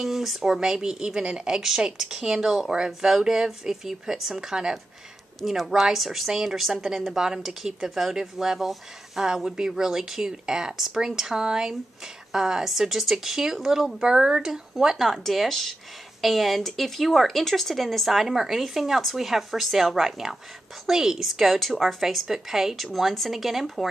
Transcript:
Or maybe even an egg-shaped candle or a votive if you put some kind of, you know, rice or sand or something in the bottom to keep the votive level, would be really cute at springtime. So just a cute little bird whatnot dish. And if you are interested in this item or anything else we have for sale right now, please go to our Facebook page, Once and Again Emporium.